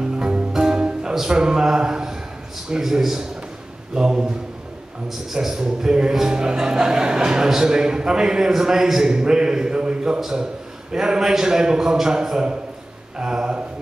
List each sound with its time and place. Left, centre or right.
0.2 s music: right
0.5 s music: centre
1.1 s speech: centre
5.3 s speech: centre